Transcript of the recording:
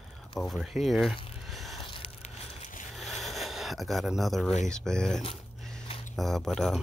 Over here, I got another raised bed, but